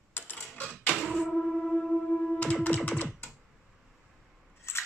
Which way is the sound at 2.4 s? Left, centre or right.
Left.